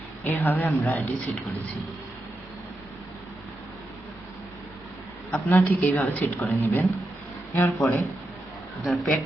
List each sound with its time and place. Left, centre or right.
0.3 s a woman's voice: left
5.3 s a woman's voice: left
8.8 s speech: centre